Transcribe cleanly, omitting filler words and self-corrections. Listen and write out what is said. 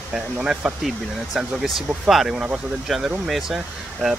Non è fattibile, nel senso che si può fare una cosa del genere un mese,